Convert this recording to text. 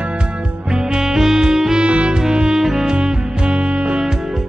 (no speech)